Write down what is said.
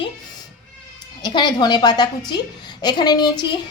এখানে ধনে পাতা কুচি, এখানে নিয়েছি।